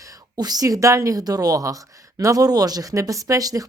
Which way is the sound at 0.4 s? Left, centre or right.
Right.